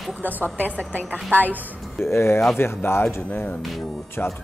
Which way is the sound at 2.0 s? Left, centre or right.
Left.